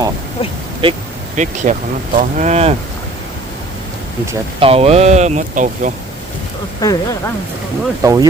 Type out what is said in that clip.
Peb khiav qhov no tod ha. Nrhiav tau, muab tau xyov. Tau.